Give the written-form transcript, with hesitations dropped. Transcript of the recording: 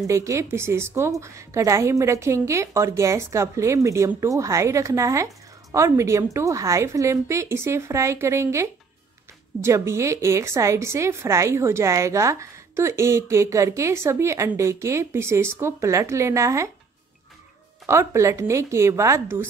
अंडे के पीसेस को कढ़ाई में रखेंगे और गैस का flame medium to high रखना है और medium to high flame पे इसे फ्राई करेंगे। जब ये एक साइड से फ्राई हो जाएगा तो एक एक करके सभी अंडे के पीसेस को पलट लेना है और पलटने के बाद दूसरे।